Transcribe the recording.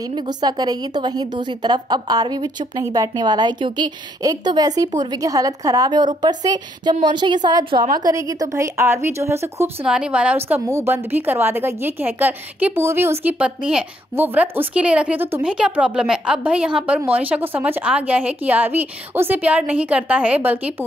भी गुस्सा करेगी, तो वहीं दूसरी तरफ अब आरवी भी चुप नहीं बैठने वाला है, क्योंकि एक तो वैसे ही पूर्वी की हालत खराब है और ऊपर से जब मोनिशा ये सारा ड्रामा करेगी तो भाई आरवी जो है उसे खूब सुनाने वाला है और उसका मुंह बंद भी करवा देगा ये कहकर कि पूर्वी उसकी पत्नी है, वो व्रत उसके लिए रख रही है तो तुम्हें क्या प्रॉब्लम है। अब भाई यहाँ पर मोनिशा को समझ आ गया है कि आरवी उसे प्यार नहीं करता है बल्कि।